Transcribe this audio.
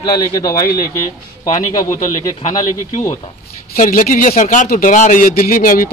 लेके, दवाई लेके, पानी का बोतल लेके, खाना लेके क्यों होता? सर लेकिन ये सरकार तो डरा रही है। दिल्ली में अभी।